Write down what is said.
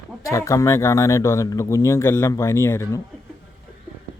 ചക്കമ്മയെ കാണാനായിട്ട് വന്നിട്ടുണ്ട്. കുഞ്ഞുങ്ങൾക്കെല്ലാം പനിയായിരുന്നു.